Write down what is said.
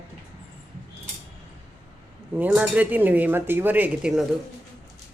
ನೀನಾದರೆ ತಿನ್ನುವಿ, ಮತ್ತು ಇವರು ಹೇಗೆ ತಿನ್ನೋದು?